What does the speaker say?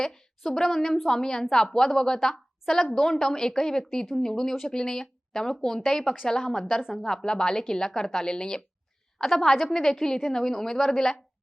सुब्रमण्यम स्वामी यांचा अपवाद वगळता सलग 2 टर्म एकही व्यक्ती इथून निवडून येऊ शकली नाहीये. त्यामुळे कोणत्याही पक्षाला हा मतदारसंघ आपला बालेकिल्ला करता आलेला नाहीये. आता भाजपने देखील इथे नवीन उमेदवार दिलाय.